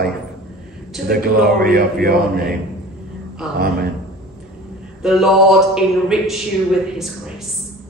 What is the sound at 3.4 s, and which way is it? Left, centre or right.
Speech, centre.